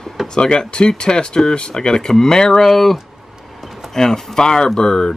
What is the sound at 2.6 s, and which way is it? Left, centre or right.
Speech, centre.